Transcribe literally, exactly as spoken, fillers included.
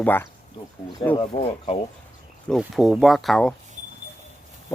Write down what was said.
บ่ ลูกผูแต่ว่าบ่เขา ลูกผู้บ่เขา